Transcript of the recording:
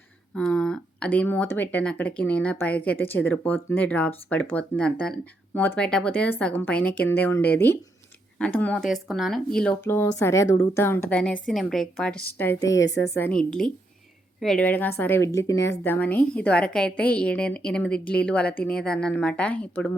అది మూత పెట్టాను అక్కడికి నేను, పైకి అయితే చెదిరిపోతుంది, డ్రాప్స్ పడిపోతుంది అంతా. మూత పెట్టకపోతే సగం పైన కిందే ఉండేది. అంత మూత వేసుకున్నాను. ఈ లోపల సరే అది ఉడుకుతూ ఉంటుంది అనేసి నేను బ్రేక్ఫాస్ట్ అయితే వేసేసాను. ఇడ్లీ వేడివేడిగా సరే ఇడ్లీ తినేద్దామని. ఇదివరకు అయితే 7-8 ఇడ్లీలు అలా తినేదాన్ని అనమాట. ఇప్పుడు.